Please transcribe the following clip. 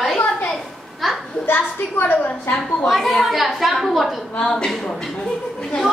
Bottle. Huh? Plastic water bottle. Shampoo bottle. Yeah, shampoo bottle. Wow, very good.